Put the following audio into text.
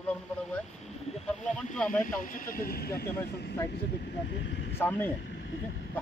One बना हुआ है। ये फार्मूला वन जो हमारे टाउनशिप से देखी जाती है, हमारे सोसाइटी से देखी जाती है, सामने है, ठीक है। तो।